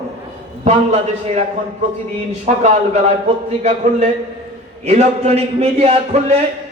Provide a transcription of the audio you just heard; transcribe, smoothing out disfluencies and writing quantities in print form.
বাংলাদেশের এখন প্রতিদিন সকাল বেলায় পত্রিকা খুললে, ইলেকট্রনিক মিডিয়া খুললে।